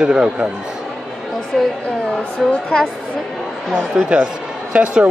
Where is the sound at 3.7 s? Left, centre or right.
Centre.